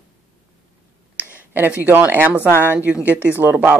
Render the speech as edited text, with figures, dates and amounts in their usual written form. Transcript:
And if you go on Amazon, you can get these little bottles.